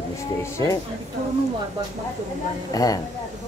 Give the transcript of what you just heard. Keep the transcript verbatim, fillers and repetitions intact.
İşte eşi. Bir torunum var, bakmak zorundayım. He.